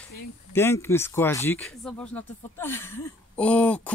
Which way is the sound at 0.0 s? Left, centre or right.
Centre.